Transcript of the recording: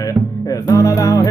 It's not about.